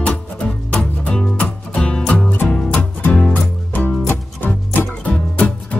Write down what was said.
(no speech)